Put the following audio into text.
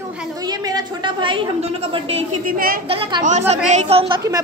तो ये मेरा छोटा भाई, हम दोनों का बर्थडे एक ही दिन है। और सब यही कहूँगा कि मैं।